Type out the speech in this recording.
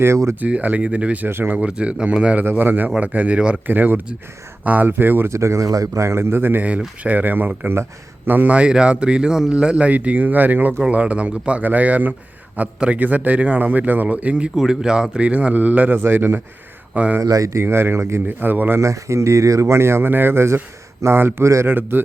കുറിച്ച് അല്ലെങ്കിൽ ഇതിന്റെ വിശേഷങ്ങളെക്കുറിച്ച്, നമ്മൾ നേരത്തെ പറഞ്ഞ വടക്കാഞ്ചേരി വർക്കിനെ കുറിച്ച്, ആൽഫയെ കുറിച്ചിട്ടൊക്കെ നിങ്ങളുടെ അഭിപ്രായങ്ങൾ എന്ത് തന്നെയായാലും ഷെയർ ചെയ്യാൻ മറക്കണ്ട. നന്നായി രാത്രിയിൽ നല്ല ലൈറ്റിങ്ങും കാര്യങ്ങളൊക്കെ ഉള്ളതാണ്. നമുക്ക് പകലായ കാരണം അത്രയ്ക്ക് സെറ്റായിട്ട് കാണാൻ പറ്റില്ല എന്നുള്ളൂ. എങ്കിൽ കൂടി രാത്രിയിൽ നല്ല രസമായിട്ട് തന്നെ ലൈറ്റിങ്ങും കാര്യങ്ങളൊക്കെ ഉണ്ട്. അതുപോലെ തന്നെ ഇൻറ്റീരിയർ പണിയാൻ തന്നെ ഏകദേശം 40 രൂപയുടെ അടുത്ത്.